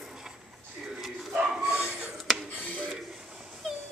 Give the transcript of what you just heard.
CODs.